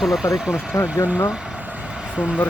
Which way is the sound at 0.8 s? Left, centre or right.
Left.